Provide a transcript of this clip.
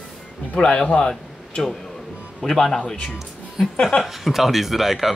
你不来的话，我就把它拿回去。到底是来干？